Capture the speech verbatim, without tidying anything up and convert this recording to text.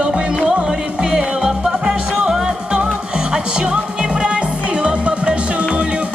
Чтобы море пело, попрошу о том, о чем не просила, попрошу.